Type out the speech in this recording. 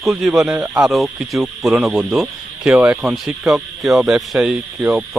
School জীবনের আরও কিছু পুরনো বন্ধু, কেউ এখন শিক্ষক, কেউ ব্যবসায়ী, কেউ।